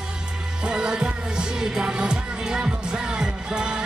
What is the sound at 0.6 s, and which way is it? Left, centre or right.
Music, centre.